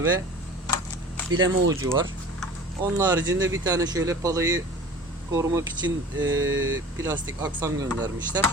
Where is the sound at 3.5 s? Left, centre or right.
Centre.